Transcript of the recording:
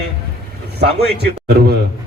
सांगू इच्छितो. सर्व.